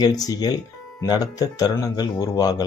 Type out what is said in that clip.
நிகழ்ச்சிகள் நடத்த தருணங்கள் உருவாகலாம்.